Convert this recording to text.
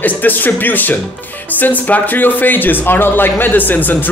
Is distribution. Since bacteriophages are not like medicines and